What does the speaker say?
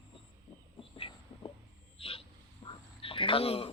ก็เลย